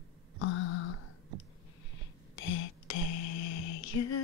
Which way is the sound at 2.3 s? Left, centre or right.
Left.